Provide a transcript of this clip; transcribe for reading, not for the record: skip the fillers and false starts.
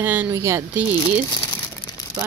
And we got these.